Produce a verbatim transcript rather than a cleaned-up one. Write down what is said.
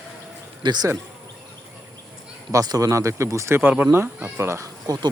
দেখছেন, বাস্তবে না দেখলে বুঝতেই পারবেন না আপনারা কত।